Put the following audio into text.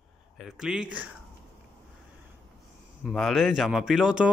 El clic, ¿vale? Llama piloto.